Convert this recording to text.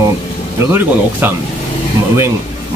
ロドリゴの奥さん、ウェン。